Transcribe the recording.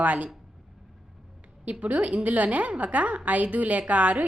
ఇప్పుడు ఇందులోనే ఒక 5 లేక 6